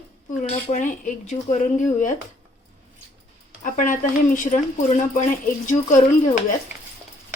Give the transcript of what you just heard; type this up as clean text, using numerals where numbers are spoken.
पूर्णपणे एकजीव करून घेऊयात. आपण आता हे मिश्रण पूर्णपणे एकजीव करून घेऊयात.